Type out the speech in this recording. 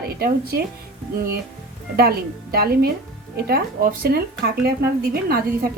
এটা হচ্ছে ডালিম। ডালিমের এটা অপশনাল, থাকলে আপনারা দিবেন, না যদি থাকে।